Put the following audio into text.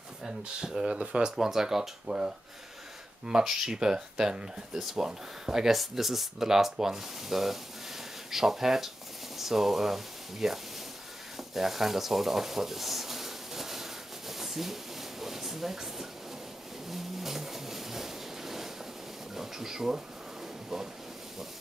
And the first ones I got were much cheaper than this one. I guess this is the last one the shop had, so yeah, they are kind of sold out for this. Let's see what's next. I'm not too sure about what.